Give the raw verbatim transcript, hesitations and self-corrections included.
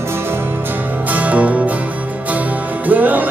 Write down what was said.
Well,